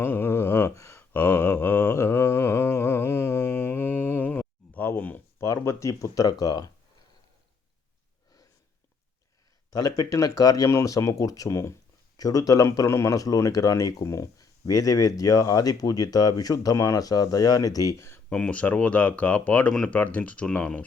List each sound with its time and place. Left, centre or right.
0.0 s a sound: left
5.6 s speech: left
6.4 s speech: left
9.6 s speech: left
18.3 s speech: centre